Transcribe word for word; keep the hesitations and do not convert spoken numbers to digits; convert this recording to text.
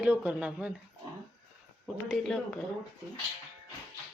लवकर ना पण उठते लवकर. उठते.